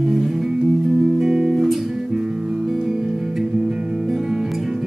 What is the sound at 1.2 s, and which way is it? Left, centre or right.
Music, centre.